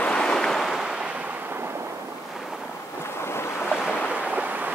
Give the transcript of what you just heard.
(no speech)